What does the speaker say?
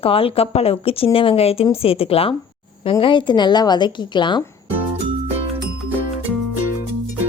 1/4 cup அளவுக்கு சின்ன வெங்காயத்தையும் சேர்த்துக்கலாம். வெங்காயத்தை நல்லா வதக்கிக்கலாம்.